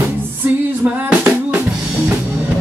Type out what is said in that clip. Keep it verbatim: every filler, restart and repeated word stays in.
This is my true life.